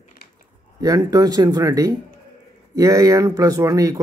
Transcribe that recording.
N tends to infinity an plus 1 equal.